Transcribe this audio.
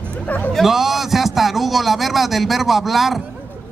No seas tarugo, la verba del verbo hablar.